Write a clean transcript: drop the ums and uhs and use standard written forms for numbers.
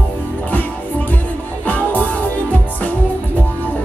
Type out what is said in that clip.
I keep forgetting I worry about so clear.